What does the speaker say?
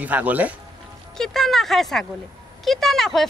পাগলে? কিতা না খায় ছাগলে, কিতা না কয়।